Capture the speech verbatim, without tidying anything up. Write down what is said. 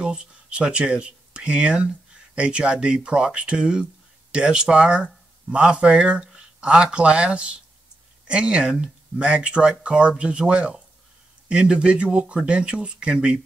Such as P I N, H I D Prox two, DESFire, MIFARE, iClass, and Magstripe carbs as well. Individual credentials can be